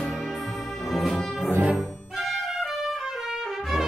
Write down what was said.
(no speech)